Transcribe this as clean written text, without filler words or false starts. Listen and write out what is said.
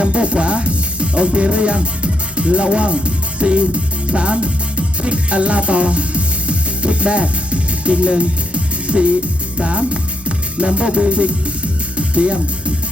Mambo ขวา โอเคหรือยัง ระวังสี่สาม kick อัลลาต่อ kick back อีกหนึ่งสี่สาม Mambo basic เตรียม